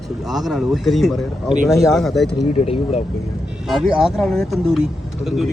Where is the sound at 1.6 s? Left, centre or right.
Centre.